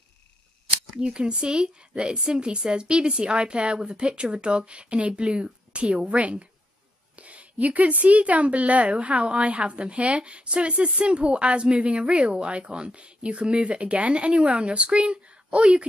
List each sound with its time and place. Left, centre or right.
1.0 s speech: centre